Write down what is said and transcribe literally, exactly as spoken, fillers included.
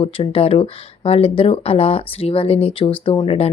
కూర్చుంటారు. వాళ్ళిద్దరూ అలా శ్రీవల్లిని చూస్తూ ఉండడాన్ని.